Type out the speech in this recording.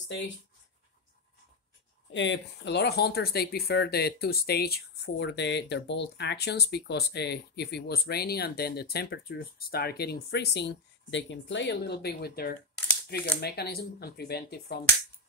Stage. A lot of hunters, they prefer the two-stage for their bolt actions because if it was raining and then the temperature start getting freezing, they can play a little bit with their trigger mechanism and prevent it from